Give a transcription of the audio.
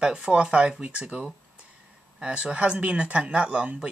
About 4 or 5 weeks ago. So it hasn't been in the tank that long, but